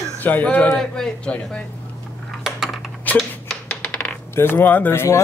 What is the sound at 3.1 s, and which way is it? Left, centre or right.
Typewriter, left.